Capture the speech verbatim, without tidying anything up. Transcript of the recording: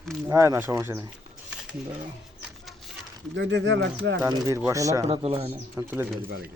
না না, সমস্যা নেই। তানভীর বর্ষা। তোলা হয় না। তুলে দিন।